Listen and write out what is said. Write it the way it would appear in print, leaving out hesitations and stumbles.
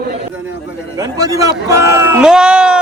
Ganpati Bappa.